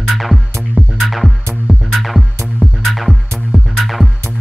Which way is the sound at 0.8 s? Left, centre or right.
Right.